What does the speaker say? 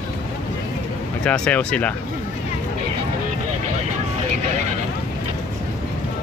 Magsasayaw sila.